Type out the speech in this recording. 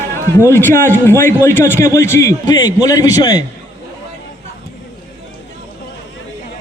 গোল charge, উভয় গোল চার্জকে বলছি গোলের বিষয়ে।